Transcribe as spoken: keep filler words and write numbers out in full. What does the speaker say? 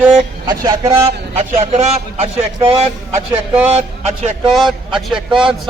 एक, आठशे अकरा, आठशे अकरा, आठशे एकावन्न, आठशे एकावन्न, आठशे एकावन्न, आठशे एकावन्न.